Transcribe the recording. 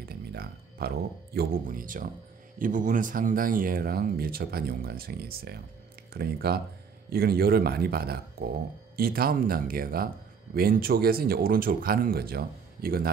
됩니다. 바로 이 부분이죠. 이 부분은 상당히 얘랑 밀접한 연관성이 있어요. 그러니까 이거는 열을 많이 받았고 이 다음 단계가 왼쪽에서 이제 오른쪽으로 가는 거죠. 이거.